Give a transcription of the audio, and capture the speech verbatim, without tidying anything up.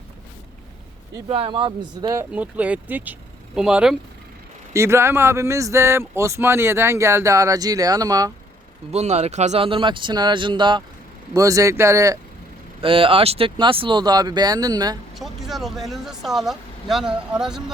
İbrahim abimizi de mutlu ettik umarım. İbrahim abimiz de Osmaniye'den geldi aracıyla yanıma. Bunları kazandırmak için aracında bu özellikleri e, açtık. Nasıl oldu abi, beğendin mi? Çok güzel oldu. Elinize sağlık. Yani aracımda